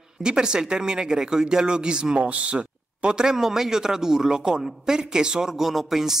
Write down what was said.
Di per sé il termine greco ideologismos. Potremmo meglio tradurlo con perché sorgono pensieri.